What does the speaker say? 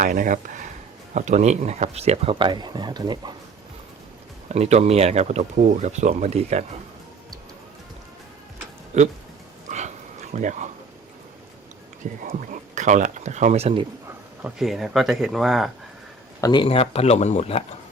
นะครับ เอาตัวนี้นะครับเสียบเข้าไปนะฮะตัวนี้ อันนี้ตัวเมียนะครับกับตัวผู้ครับสวมพอดีกัน อึ๊บ อย่าง โอเคเข้าละแต่เข้าไม่สนิทโอเคนะก็จะเห็นว่า ตอนนี้นะครับพัดลมมันหมุนละ